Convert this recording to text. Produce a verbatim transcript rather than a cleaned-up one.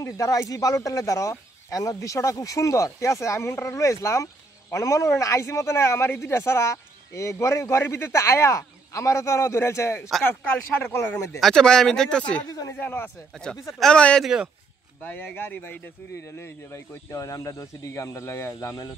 দ্বারা আইছি বালুর টালে দ্বারা, এন দৃশ্যটা খুব সুন্দর, ঠিক আছে। আমি হুন্টাটা লই আসলাম, অনেক মনে হয় আইসি মতো না আমার এই দুইটা ছাড়া এ ঘরে ঘরের ভিতরে আয়া আমারও তো ধরেছে কাল শার্টের কলারের মধ্যে। আচ্ছা ভাই আমি দেখতেছি। দুজনে যেন আছে। আচ্ছা এ ভাই এদিকে ভাই, এই গাড়ি ভাই এটা চুরি হইলে লইছে ভাই, কইতে হয় আমরা দোষী দিকে আমরা লাগে ঝামেলা।